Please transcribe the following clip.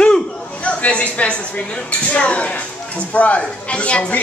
Because he's past the 3 minutes. Yeah. It's pride. And he had